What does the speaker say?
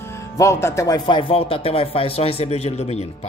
Volta até o Wi-Fi, volta até o Wi-Fi, é só receber o dinheiro do menino.